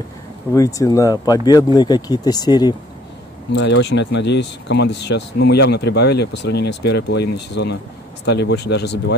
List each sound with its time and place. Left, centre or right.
0.5 s speech: centre
3.5 s speech: left